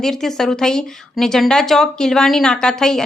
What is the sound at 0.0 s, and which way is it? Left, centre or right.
A woman's voice, centre.